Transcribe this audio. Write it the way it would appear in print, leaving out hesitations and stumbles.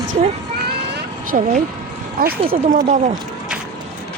সবাই আসতেছে, তোমার বাবা।